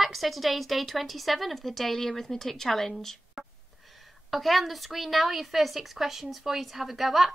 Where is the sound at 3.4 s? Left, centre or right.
Right.